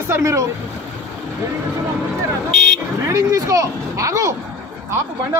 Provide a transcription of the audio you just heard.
Sir మీరు reading తీసుకో, ఆగు, ఆపు బండి.